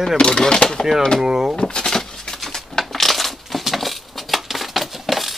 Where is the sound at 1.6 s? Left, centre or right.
Centre.